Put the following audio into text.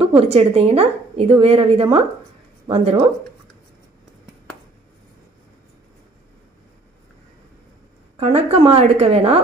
பொரிச்சு எடுத்தீங்கன்னா இது வேறு விதமாக வந்துடும். கணக்கமாக எடுக்க வேணாம்.